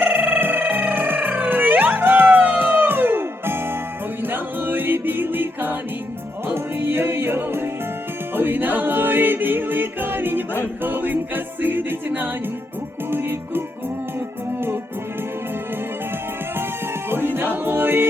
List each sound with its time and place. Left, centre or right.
0.0 s music: right
17.1 s music: right